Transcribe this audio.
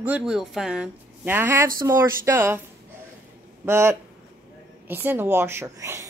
Goodwill find. Now I have some more stuff, but it's in the washer.